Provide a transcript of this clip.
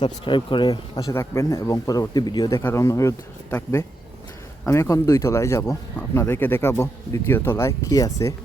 Subscribe করে পাশে থাকবেন এবং পরবর্তী ভিডিও দেখার অনুরোধ থাকবে। আমি এখন দুই তলায় যাব, আপনাদেরকে দেখাবো দ্বিতীয় তলায় কি আছে।